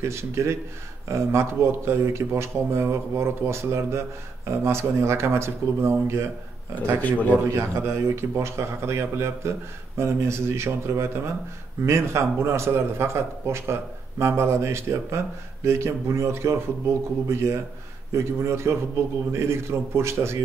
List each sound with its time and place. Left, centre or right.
0.0 s a man's voice: right
7.0 s a man's voice: left
7.4 s a man's voice: right